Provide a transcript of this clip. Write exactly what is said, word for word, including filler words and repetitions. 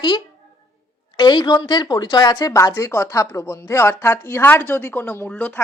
কি? এই গ্রন্থের পরিচয় আছে বাজে কথা প্রবন্ধে, অর্থাৎ ইহার যদি কোনো মূল্য থাকে।